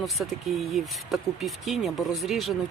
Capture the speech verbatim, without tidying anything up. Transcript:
Все-таки її в таку півтінь або розріжену.